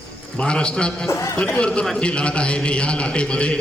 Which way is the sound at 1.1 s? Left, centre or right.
Left.